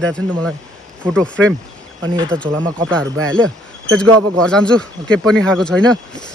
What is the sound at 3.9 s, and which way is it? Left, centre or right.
Speech, centre.